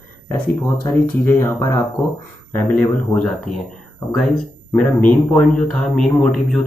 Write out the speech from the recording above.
ऐसी बहुत सारी चीज़ें यहाँ पर आपको अवेलेबल हो जाती हैं। अब गाइज मेरा मेन पॉइंट जो था, मेन मोटिव जो